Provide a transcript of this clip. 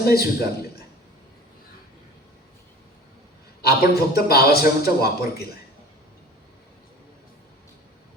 नाही स्वीकारलेला आहे. आपण फक्त बाबासाहेबांचा वापर केला आहे.